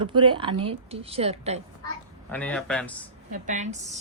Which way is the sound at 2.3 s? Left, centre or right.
Centre.